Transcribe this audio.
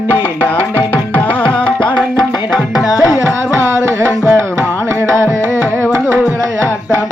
நானே நன்னாம் தானே நன்னா. செய்யார் வாருங்கள் மானிடரே வந்து விளையாட்டம்.